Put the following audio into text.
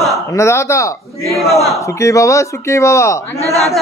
Annadata Sukhibhava Sukhibhava.